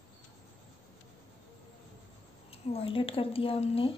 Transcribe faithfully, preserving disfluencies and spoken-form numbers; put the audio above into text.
Violet कर दिया हमने।